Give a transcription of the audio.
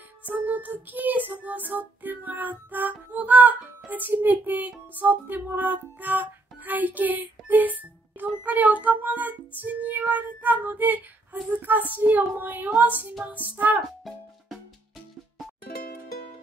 その時、剃ってもらったのが初めて剃ってもらった体験です。やっぱりお友達に言われたので恥ずかしい思いをしました。